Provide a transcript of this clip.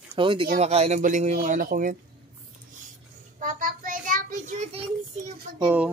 Oh, hindi kumakain ng balingoy yung mga anak ko ngayon. Papa, pwede ako picture din siyo pag Oo.